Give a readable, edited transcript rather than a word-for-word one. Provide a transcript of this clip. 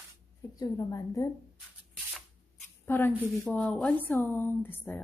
색종이로 만든 바람개비가 완성됐어요.